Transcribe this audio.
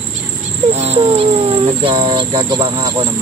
Naggagawa nga ako ng